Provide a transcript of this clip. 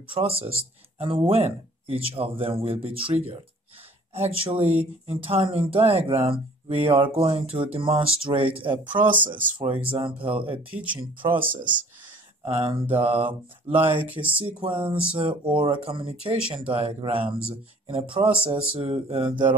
Processed and when each of them will be triggered. Actually, in timing diagram, we are going to demonstrate a process, for example, a teaching process, and like a sequence or a communication diagrams. In a process, there